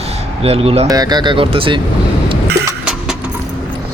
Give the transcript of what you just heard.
রেলগুলা একা একা করতেছি।